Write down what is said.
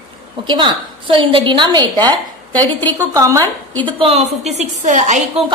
ஓகேவா? சோ இந்த denominator 33க்கும் common, இதுக்கும் 56 ஐக்கும்.